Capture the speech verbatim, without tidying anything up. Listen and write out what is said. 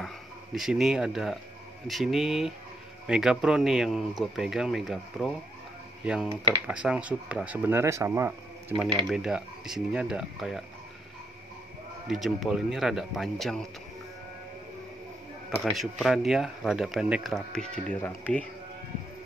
Di sini ada, di sini Mega Pro nih yang gue pegang, Mega Pro yang terpasang Supra. Sebenarnya sama, cuman ya beda. Di sininya ada kayak di jempol ini rada panjang tuh. Pakai Supra dia rada pendek, rapih, jadi rapih.